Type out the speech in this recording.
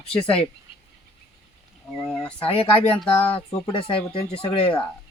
आपशे साहेब, सहाय्यक अभियंता चोपडे साहेब, त्यांचे सगळे.